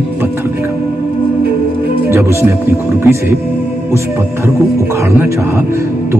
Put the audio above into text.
पत्थर दिखा। जब उसने अपनी खुरपी से उस पत्थर को उखाड़ना चाहा तो।